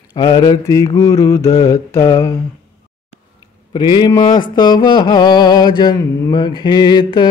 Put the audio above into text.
आरती गुरुदत्ता. प्रेमास्तव हा जन्म घेतला.